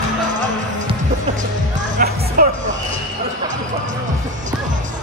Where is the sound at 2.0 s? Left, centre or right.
Right.